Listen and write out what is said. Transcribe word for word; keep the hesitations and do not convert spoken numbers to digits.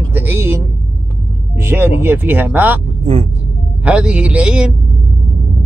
عين جارية فيها ماء. مم. هذه العين.